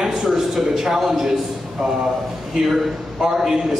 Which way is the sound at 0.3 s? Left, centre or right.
Centre.